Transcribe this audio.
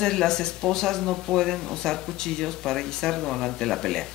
Las esposas no pueden usar cuchillos para guisar durante la pelea.